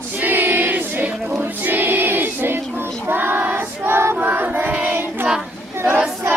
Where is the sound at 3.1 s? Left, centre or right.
Right.